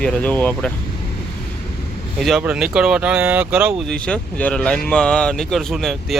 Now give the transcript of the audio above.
અત્યારે જુઓ આપણે એ જે આપણે નીકળવા ટાણે કરાવવું જોઈશે, જ્યારે લાઇનમાં નીકળશું ને ત્યારે.